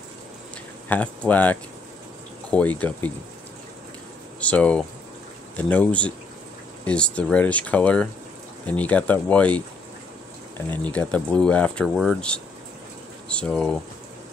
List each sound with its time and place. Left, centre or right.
0.8 s speech: centre
4.4 s speech: centre
10.7 s speech: centre